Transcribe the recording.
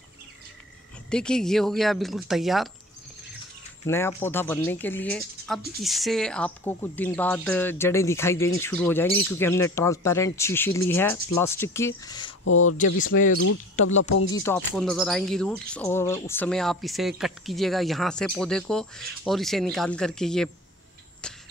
देखिए ये हो गया बिल्कुल तैयार नया पौधा बनने के लिए। अब इससे आपको कुछ दिन बाद जड़ें दिखाई देनी शुरू हो जाएंगी, क्योंकि हमने ट्रांसपेरेंट शीशी ली है प्लास्टिक की, और जब इसमें रूट डेवलप होंगी तो आपको नज़र आएंगी रूट्स, और उस समय आप इसे कट कीजिएगा यहाँ से पौधे को और इसे निकाल करके ये।